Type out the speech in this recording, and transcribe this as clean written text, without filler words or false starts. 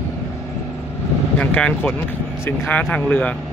อย่างการขนสินค้าทางเรือ